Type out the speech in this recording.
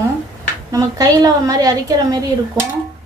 நம்ம கையில் ஒரு மாதிரி அரிக்கிற மாதிரி இருக்கும்.